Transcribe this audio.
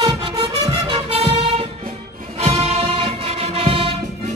(no speech)